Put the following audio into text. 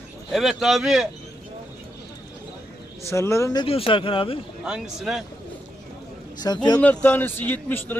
Evet abi. Sarılara ne diyorsun Serkan abi? Hangisine? Sen fiyat Bunlar tanesi 70 lira.